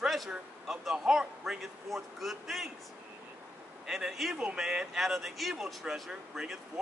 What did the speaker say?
Treasure of the heart bringeth forth good things. And an evil man out of the evil treasure bringeth forth.